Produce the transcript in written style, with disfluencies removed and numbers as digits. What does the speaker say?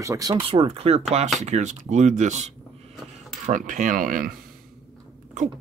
There's like some sort of clear plastic here that's glued this front panel in. Cool.